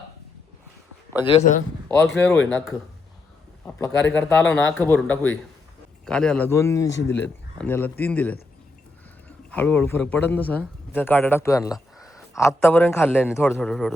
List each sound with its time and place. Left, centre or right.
1.1 s a man's voice: centre
2.1 s a man's voice: centre
9.5 s a man's voice: centre